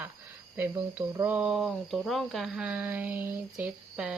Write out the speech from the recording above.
ไปเบิ่งตัวรอง ตัวรองก็ให้ 78